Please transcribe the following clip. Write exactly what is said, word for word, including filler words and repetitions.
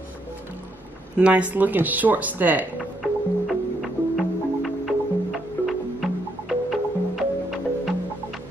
Nice looking short stack.